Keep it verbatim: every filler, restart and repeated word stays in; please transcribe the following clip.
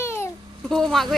ও মা গো।